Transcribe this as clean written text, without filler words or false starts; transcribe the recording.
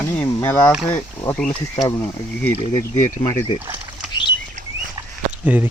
মেলা আছে, অতগুলো ছিঁচতে পারবো না, ঘির এদের দিয়ে মাটিতে।